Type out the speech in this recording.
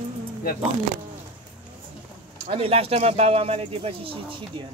अनि लास्टमा बाबुआमाले दिएपछि सिद्धियो।